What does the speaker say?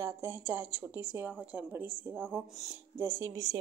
जाते हैं, चाहे छोटी सेवा हो चाहे बड़ी सेवा हो, जैसी भी सेवा।